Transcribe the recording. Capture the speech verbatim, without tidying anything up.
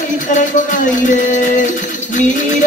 Ligera con aire. Mira.